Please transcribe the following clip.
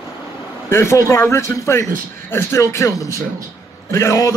They folk are rich and famous and still killing themselves. And they got all the